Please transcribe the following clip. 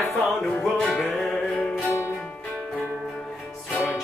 Found a woman strong.